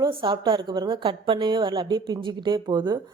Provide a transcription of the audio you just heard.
சாஃப்டாக இருக்குது பாருங்கள், கட் பண்ணவே வரல, அப்படியே பிஞ்சிக்கிட்டே போகுது.